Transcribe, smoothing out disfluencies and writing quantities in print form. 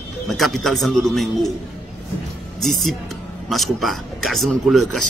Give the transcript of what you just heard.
Nan kapital Santo Domingo. Disip, Mass Konpa, Gazzman Couleur, Gracia.